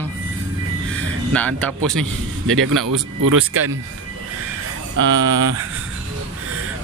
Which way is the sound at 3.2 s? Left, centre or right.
Right.